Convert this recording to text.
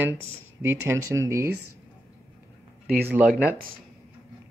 Detension these lug nuts.